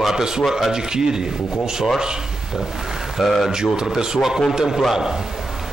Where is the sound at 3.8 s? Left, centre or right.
Right.